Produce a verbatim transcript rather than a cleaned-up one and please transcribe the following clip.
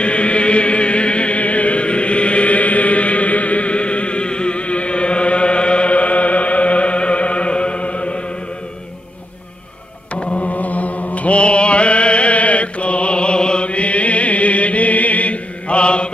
Το εκλομήνι.